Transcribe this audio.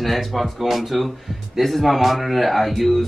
And Xbox going too. This is my monitor that I use.